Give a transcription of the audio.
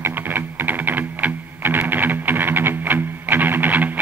(no speech)